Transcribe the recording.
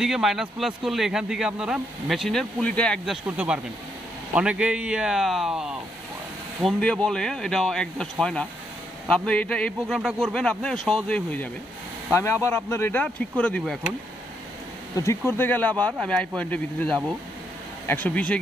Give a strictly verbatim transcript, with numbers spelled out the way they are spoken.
দিকে minus plus করলে এখান থেকে আপনারা মেশিনের পুলিটা অ্যাডজাস্ট করতে পারবেন। অনেকেই ফোন দিয়ে বলে এটা অ্যাডজাস্ট হয় না, আপনি এটা এই প্রোগ্রামটা করবেন, আপনি সহজেই হয়ে যাবে। আমি আবার আপনার এটা ঠিক করে দিব এখন। তো ঠিক করতে গেলে আবার আমি আই পয়েন্টের ভিতরে যাব, একশো বিশে।